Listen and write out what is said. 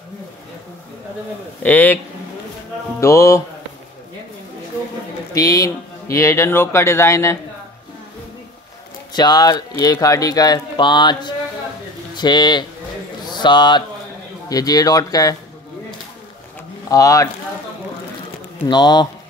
1 2 3, ये एडन रोप का डिज़ाइन है। 4 ये खाड़ी का है। 5 6 7 ये जे डॉट का है। 8 9।